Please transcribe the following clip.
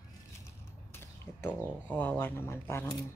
Ito, kawawa naman. Parang